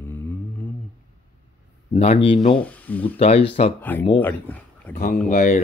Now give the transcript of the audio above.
何の具体策も考え。